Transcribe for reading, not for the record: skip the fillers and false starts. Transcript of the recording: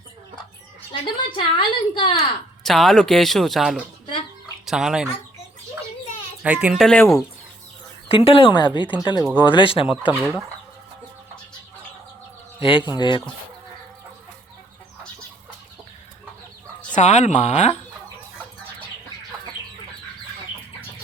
లడ్డమ్మ చాలు ఇంకా. చాలు కేశు, చాలు. రా. చాలా అయినాయి అవి. తింటలేవు, తింటలేవు మే, అవి తింటలేవు. ఒక వదిలేసినాయి మొత్తం చూడు. ఏకు ఇంక ఏకు, చాలుమా.